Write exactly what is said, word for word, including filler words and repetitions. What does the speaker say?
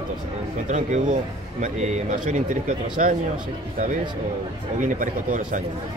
¿Encontraron que hubo eh, mayor interés que otros años esta vez o, o viene parejo todos los años?